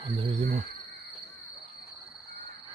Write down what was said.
Da vidimo.